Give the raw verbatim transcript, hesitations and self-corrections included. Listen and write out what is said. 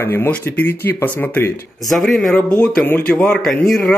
Можете перейти и посмотреть. За время работы мультиварка ни разу